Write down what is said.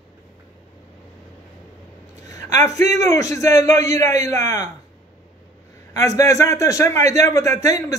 אפילו שזה לא יראה עילאה. אז בעזרת השם על ידי עבודתנו.